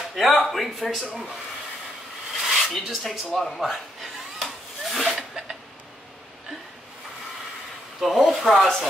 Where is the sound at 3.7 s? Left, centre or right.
Centre.